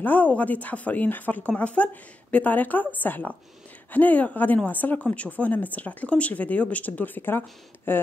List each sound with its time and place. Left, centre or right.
0.0 s speech: left